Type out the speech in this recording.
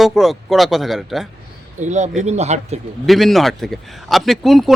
করা কথাকার এটা? এগুলা বিভিন্ন হাট থেকে। বিভিন্ন হাট থেকে। আপনি কোন কোন